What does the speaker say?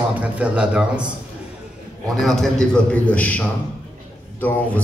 En train de faire de la danse. On est en train de développer le chant, dont vous